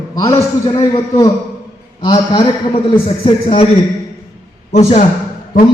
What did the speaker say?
ಬಹಳಷ್ಟು ಜನ ಇವತ್ತು ಆ ಕಾರ್ಯಕ್ರಮದಲ್ಲಿ ಸಕ್ಸಸ್ ಆಗಿ ಬಹುಶಃ.